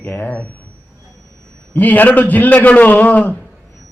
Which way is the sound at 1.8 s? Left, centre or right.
Left.